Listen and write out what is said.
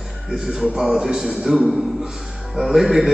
This is what politicians do. Lately,